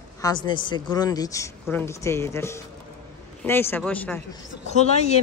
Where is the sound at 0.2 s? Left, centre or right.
Centre.